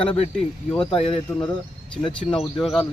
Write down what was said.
పెట్టి యువత ఏదైతే ఉన్నదో చిన్న చిన్న ఉద్యోగాలు.